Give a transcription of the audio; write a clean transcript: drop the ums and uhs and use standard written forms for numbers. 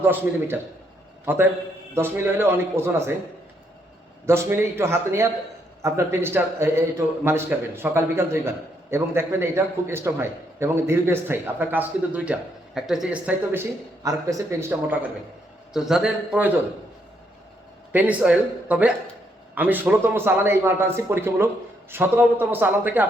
10 millimetre, অতএব 10 মিলি হলে অনেক ওজন আছে। 10 মিলি একটু হাতে নিয়ে আপনার পেনিসটা একটু মালিশ করবেন সকাল বিকাল দুইবার, এবং দেখবেন এটা খুব স্ট্রং হয় এবং দীর্ঘস্থায়ী। আপনার কাজ কিন্তু দুইটা, একটা হচ্ছে স্থায়িত্ব বেশি, আর একটা হচ্ছে পেনিসটা মোটা করবেন। তো যাদের প্রয়োজন পেনিস অয়েল, তবে আমি 16তম চালানে এই মালটা আনছি পরীক্ষামূলক, 17তম চালান থেকে।